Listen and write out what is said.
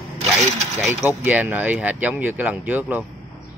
Gãy cốt dên rồi y hệt giống như cái lần trước luôn.